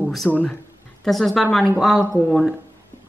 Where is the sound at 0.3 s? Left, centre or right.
Left.